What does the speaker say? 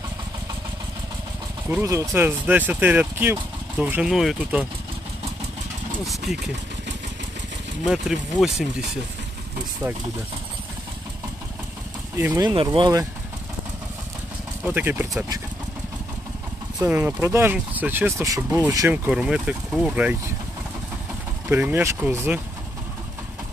Кукуруза оце з 10 рядків, довжиною тут, ну скільки? Метрів 80, десь так буде. І ми нарвали отакий прицепчик. Це не на продажу, це чисто, щоб було чим кормити курей. Перемішку з.